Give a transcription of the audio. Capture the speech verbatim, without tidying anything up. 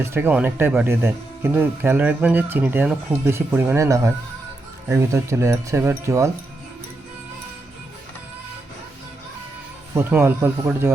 টেস্টটাকে অনেকটাই বাড়িয়ে দেয়। কিন্তু খেয়াল রাখবেন যে চিনিটা যেন খুব বেশি পরিমাণে না হয়। এর ভিতর চলে যাচ্ছে এবার জল। প্রথমে অল্প অল্প করে জল।